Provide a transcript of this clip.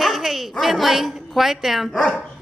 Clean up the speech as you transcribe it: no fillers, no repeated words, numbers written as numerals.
Hey, Finley, quiet down.